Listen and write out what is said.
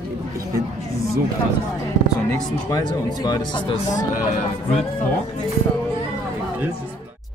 Ich bin so krass. Zur nächsten Speise, und zwar das ist das Grilled Pork. Gegrilltes Fleisch.